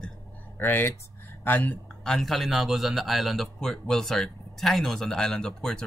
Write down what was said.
Right? And Kalinago's on the island of Tainos on the island of Puerto